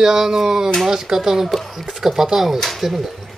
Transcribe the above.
ヤーの回し方のいくつかパターンを知ってるんだね。